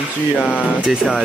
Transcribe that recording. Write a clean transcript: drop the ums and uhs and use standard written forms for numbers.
具啊。接下来。